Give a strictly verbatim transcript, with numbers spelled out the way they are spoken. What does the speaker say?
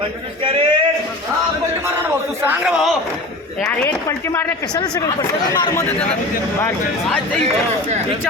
हा, पलटी मारा ना भाऊ, तू सांग रे भाऊ. यार, एक पलटी मारले कशाला सगळे पलटी? सगळं मार मध्ये त्याचा. आज ते इच्छा इच्छा.